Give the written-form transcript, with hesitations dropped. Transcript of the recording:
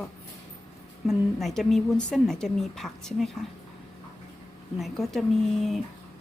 มันไหนจะมีวุ้นเส้นไหนจะมีผักใช่ไหมคะ ไหนก็จะมี